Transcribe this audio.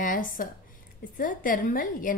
Gas. It's a thermal.